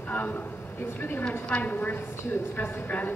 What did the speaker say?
It's really hard to find the words to express the gratitude.